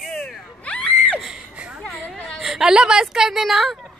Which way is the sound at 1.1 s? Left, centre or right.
Centre.